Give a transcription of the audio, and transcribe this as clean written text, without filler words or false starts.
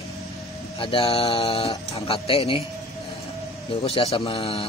Ada angka T nih, nah, lurus ya sama.